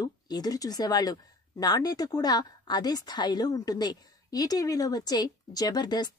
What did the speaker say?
ఎదురు చూసేవాళ్లు. నాణ్యత కూడా అదే స్థాయిలో ఉంటుంది. ఈటీవీలో వచ్చే జబర్దస్త్.